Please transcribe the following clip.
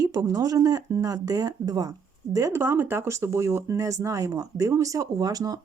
Помножене на d2. D2 ми також з тобою не знаємо. Дивимося уважно.